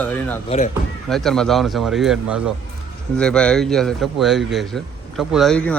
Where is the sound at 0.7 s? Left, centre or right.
Centre.